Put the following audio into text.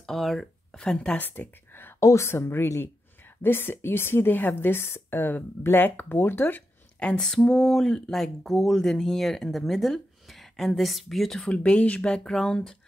Are fantastic, awesome, really. This, you see, they have this black border and small like golden here in the middle, and this beautiful beige background.